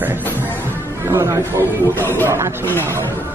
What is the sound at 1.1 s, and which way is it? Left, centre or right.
Speech, right.